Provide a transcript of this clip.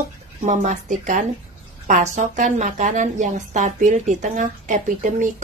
Memastikan pasokan makanan yang stabil di tengah epidemi.